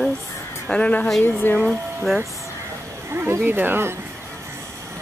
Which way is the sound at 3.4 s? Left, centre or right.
Right.